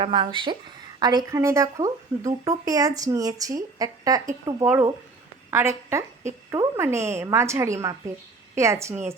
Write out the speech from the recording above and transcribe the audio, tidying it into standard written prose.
মাংসে। আর এখানে দেখো দুটো পেঁয়াজ নিয়েছি, একটা একটু বড় আর একটা একটু মানে মাঝারি মাপের পেঁয়াজ নিয়েছি।